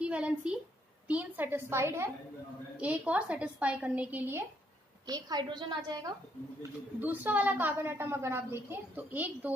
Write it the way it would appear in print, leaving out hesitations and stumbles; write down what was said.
Valency 3 satisfied है, एक और सेटिस्फाई करने के लिए एक हाइड्रोजन आ जाएगा। दूसरा वाला कार्बन एटम अगर आप देखें तो 1 2।